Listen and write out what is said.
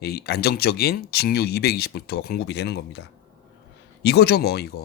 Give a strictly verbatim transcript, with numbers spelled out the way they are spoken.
안정적인 직류 이백이십 볼트가 공급이 되는 겁니다. 이거죠 뭐 이거.